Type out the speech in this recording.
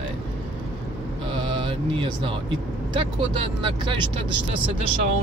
Nije znao. I tako da na kraju šta se dešava,